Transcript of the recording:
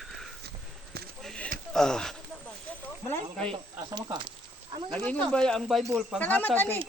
Ah. Kay asa man ka? Nag-ingon ba ang Bible panghatag kay